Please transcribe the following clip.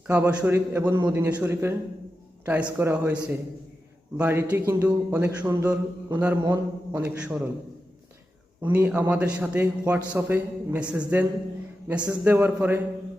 কাবা শরীফ এবং মদিনা শরীফের টাইলস করা হয়েছে। বাড়িটি কিন্তু অনেক সুন্দর। ওনার মন অনেক সরল। উনি আমাদের সাথে হোয়াটসঅ্যাপে মেসেজ দেন। মেসেজ দেওয়ার পরে।